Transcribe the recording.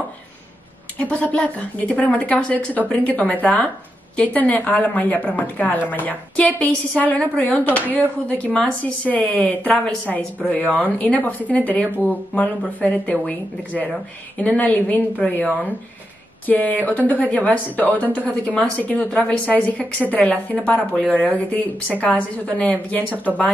Έπαθα πλάκα, γιατί πραγματικά μας έδειξε το πριν και το μετά και ήταν άλλα μαλλιά, πραγματικά άλλα μαλλιά. Και επίσης άλλο ένα προϊόν το οποίο έχω δοκιμάσει σε travel size προϊόν, είναι από αυτή την εταιρεία που μάλλον προφέρεται We, δεν ξέρω. Είναι ένα leave-in προϊόν και όταν το είχα διαβάσει, όταν το είχα δοκιμάσει εκείνο το travel size είχα ξετρελαθεί, είναι πάρα πολύ ωραίο γιατί ψεκάζεις όταν βγαίνεις από το μπάνιο.